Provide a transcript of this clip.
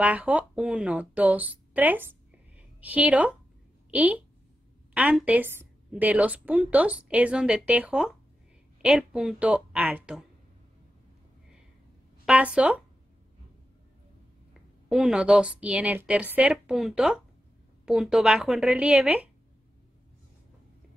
Bajo, 1, 2, 3, giro y antes de los puntos es donde tejo el punto alto. Paso 1, 2 y en el tercer punto, punto bajo en relieve.